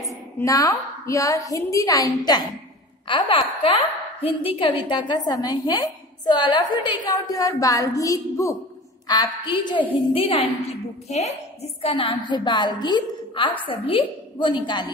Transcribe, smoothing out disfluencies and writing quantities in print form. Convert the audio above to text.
Now your Hindi rhyme time. अब आपका हिंदी कविता का समय है। So all of you take out your Balgeet book. आपकी जो हिंदी राइम की बुक है जिसका नाम है बालगीत, आप सभी वो निकालिए।